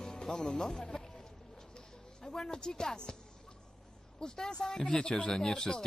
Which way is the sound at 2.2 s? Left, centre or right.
Centre.